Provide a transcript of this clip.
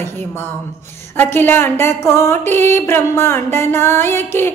ಮಾಂ. ಅಖಿಲಾಂಡ ಕೋಟಿ ಬ್ರಹ್ಮಾಂಡ ನಾಯಕಿ.